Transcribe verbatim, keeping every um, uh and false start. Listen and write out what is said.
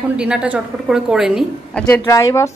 এখন ডিনারটা চটপট করে করে নিই। আর যে ড্রাইভার।